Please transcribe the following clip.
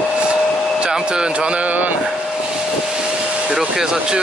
자, 아무튼 저는 이렇게 해서 쭉.